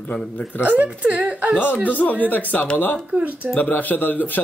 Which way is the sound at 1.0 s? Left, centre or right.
Right.